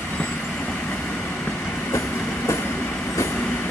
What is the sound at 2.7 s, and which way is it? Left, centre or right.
Train, left.